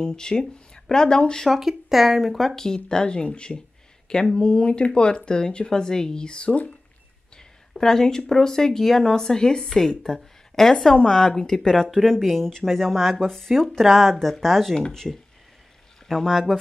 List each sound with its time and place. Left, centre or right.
0.0 s speech: centre
1.5 s speech: centre; by 6.6 s left
7.7 s speech: centre